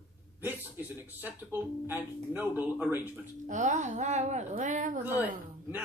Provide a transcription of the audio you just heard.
This is an acceptable and noble arrangement. Oh, whatever. Good. Now.